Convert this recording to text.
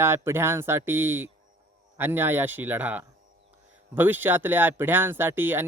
पिढ्यांसाठी अन्यायाशी लढा. भविष्यातल्या पिढ्यांसाठी.